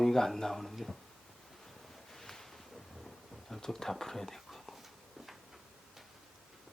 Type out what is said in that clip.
안 나오는데 양쪽 다 풀어야 되고.